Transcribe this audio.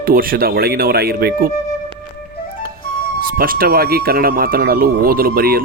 ವರ್ಷದ ಒಳಗಿನವರಾಗಿರಬೇಕು. ಸ್ಪಷ್ಟವಾಗಿ ಕನ್ನಡ ಮಾತನಾಡಲು, ಓದಲು, ಬರೆಯಲು.